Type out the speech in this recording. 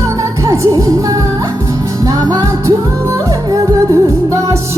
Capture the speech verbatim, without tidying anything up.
떠나가지마. 나만 두고 흘러거든. 다시.